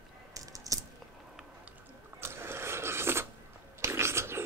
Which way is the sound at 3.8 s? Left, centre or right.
Right.